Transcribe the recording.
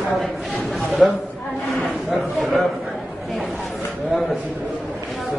سلام. سلام. سلام.